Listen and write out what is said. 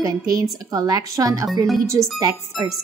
Contains a collection of religious texts or